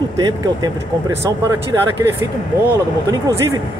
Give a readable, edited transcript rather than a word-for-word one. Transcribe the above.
Tempo, que é o tempo de compressão, para tirar aquele efeito mola do motor. Inclusive,